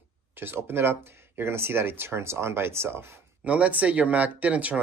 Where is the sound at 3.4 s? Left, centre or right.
Right.